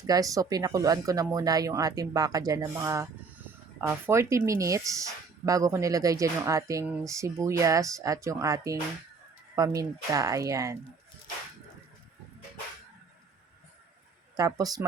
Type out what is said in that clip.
Guys, so pinakuluan ko na muna yung ating baka dyan ng mga 40 minutes bago ko nilagay dyan yung ating sibuyas at yung ating paminta. Ayan. Tapos